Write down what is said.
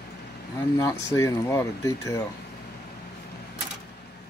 I'm not seeing a lot of detail.